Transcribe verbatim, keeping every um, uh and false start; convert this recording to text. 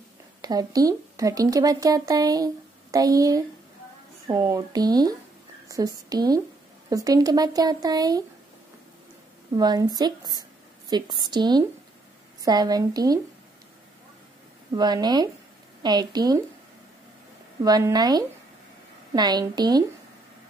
thirteen. Thirteen के बाद क्या आता है बताइए? Fourteen, fifteen. Fifteen के बाद क्या आता है? One six, sixteen, seventeen, one eight, eighteen, one nine, nineteen.